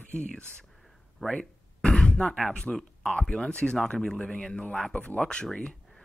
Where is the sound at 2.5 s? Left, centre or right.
Left.